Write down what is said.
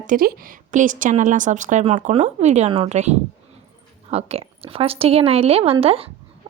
Please ಚಾನಲ್ನ subscribe ಮಾಡಿಕೊಂಡು video ನೋಡಿರಿ. ಓಕೆ, ಫಸ್ಟಿಗೆ ನಾ ಇಲ್ಲಿ ಒಂದು